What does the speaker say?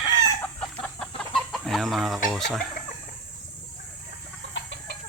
Ayan mga kakosa.